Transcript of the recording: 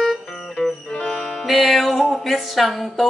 Nếu biết rằng tôi.